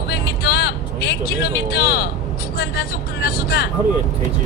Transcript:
500m 앞 100km 구간 단속 끝났수다. 하루에 돼지.